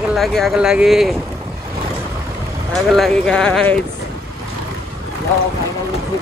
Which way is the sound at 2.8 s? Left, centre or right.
Centre.